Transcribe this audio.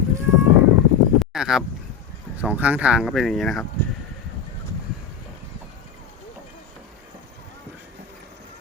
นะครับ สองข้างทางก็เป็นอย่างนี้นะครับ